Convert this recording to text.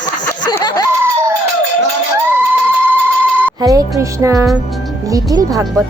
Hare Krishna. Little Bhagavata.